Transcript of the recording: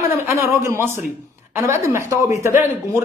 أنا راجل مصري، أنا بقدم محتوى بيتابعني الجمهور.